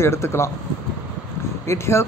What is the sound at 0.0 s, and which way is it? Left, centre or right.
Speech, left.